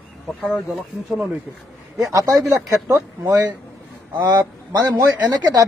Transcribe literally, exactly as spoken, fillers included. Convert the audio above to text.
পথাৰৰ জলসিঞ্চনলৈকে এই আটাইবিলাক ক্ষেত্ৰত মই মানে মই এনেকৈ দাবী।